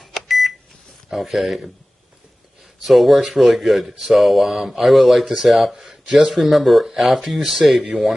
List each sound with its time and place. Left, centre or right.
0.0 s microwave oven: centre
1.1 s speech: centre
2.8 s speech: centre